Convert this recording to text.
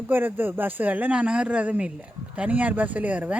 போக்குவரத்து பஸ்ஸுகளில் நான் ஏறுறதும் இல்லை, தனியார் பஸ்ஸில் ஏறுவேன்.